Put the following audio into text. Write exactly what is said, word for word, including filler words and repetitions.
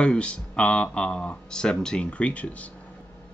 Those are our seventeen creatures.